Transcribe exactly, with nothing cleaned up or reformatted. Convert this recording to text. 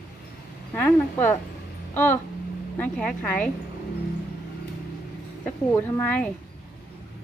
ฮะนางเปิดโอ้ นางแขไข จะขู่ทำไม